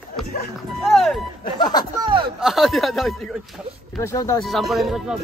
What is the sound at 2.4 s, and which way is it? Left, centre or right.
Speech, centre.